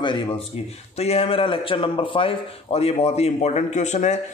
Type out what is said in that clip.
Variables की। तो यह है मेरा लेक्चर नंबर 5 और ये बहुत ही इंपॉर्टेंट क्वेश्चन है।